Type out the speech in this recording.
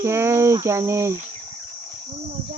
Jai jane.